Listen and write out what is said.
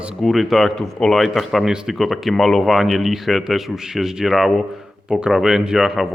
Z góry, tak jak tu w Olajtach, tam jest tylko takie malowanie liche, też już się zdzierało po krawędziach, a w